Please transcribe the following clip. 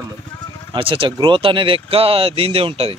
అచ్చా, గ్రోత్ అనేది ఎక్క దీనిదే ఉంటుంది.